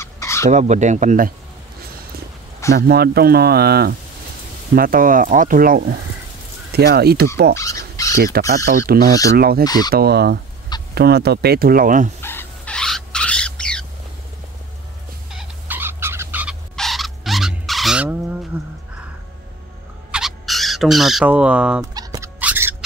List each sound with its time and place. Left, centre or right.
0.0 s a sound: centre
0.5 s speech: right
2.7 s speech: right
7.5 s dog: centre
8.2 s speech: right
12.2 s bird: centre
15.3 s a sound: centre
20.1 s bird: centre
21.9 s a sound: centre